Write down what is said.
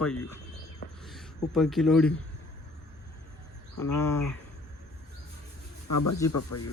પપૈયું ઉપર ગિલોડી અને આ બાજુ પપૈયું.